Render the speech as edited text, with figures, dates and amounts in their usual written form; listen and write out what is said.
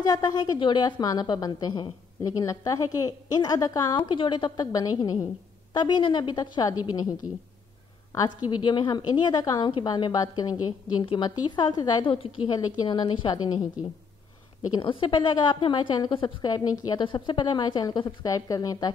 जाता है कि जोड़े आसमानों पर बनते हैं, लेकिन लगता है कि इन अदाकाराओं के जोड़े तो अब तक बने ही नहीं, तभी इन्होंने अभी तक शादी भी नहीं की। आज की वीडियो में हम इन्हीं अदाकाराओं के बारे में बात करेंगे जिनकी उम्र 30 साल से ज़ायद हो चुकी है, लेकिन उन्होंने शादी नहीं की। लेकिन उससे पहले अगर आपने हमारे चैनल को सब्सक्राइब नहीं किया तो सबसे पहले हमारे चैनल को सब्सक्राइब कर लें ताकि।